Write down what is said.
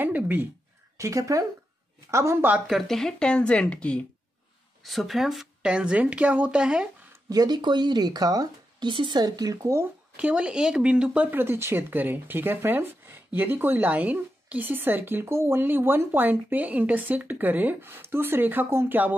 And B. ठीक है friend, अब हम बात करते हैं टेंजेंट की। So friends, tangent क्या होता है? यदि कोई रेखा किसी सर्किल को केवल एक बिंदु पर प्रतिच्छेद करे, ठीक है फ्रेंड्स, यदि कोई लाइन किसी सर्किल को only one point पे इंटरसेक्ट करे तो उस रेखा को हम क्या